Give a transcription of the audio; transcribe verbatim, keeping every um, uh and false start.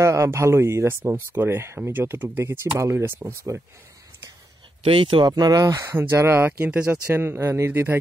ভালোই রেসপন্স করে, আমি যতটুকু দেখেছি ভালোই রেসপন্স করে। তো এই তো আপনারা যারা কিনতে চাচ্ছেন নির্দ্বিধায়।